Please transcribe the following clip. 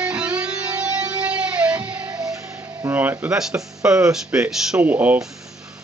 Right, but that's the first bit, sort of.